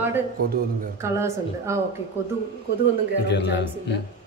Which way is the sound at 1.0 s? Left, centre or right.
Centre.